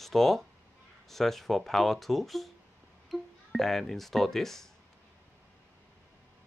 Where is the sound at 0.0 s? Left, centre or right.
Centre.